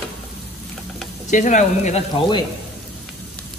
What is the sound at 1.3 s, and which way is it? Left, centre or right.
Speech, left.